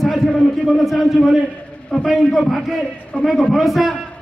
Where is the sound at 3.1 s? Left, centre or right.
Left.